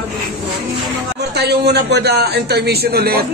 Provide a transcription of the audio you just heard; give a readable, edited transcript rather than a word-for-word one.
Tayo muna for the intermission ulit.